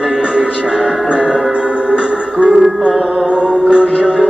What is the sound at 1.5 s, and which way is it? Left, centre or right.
Music, right.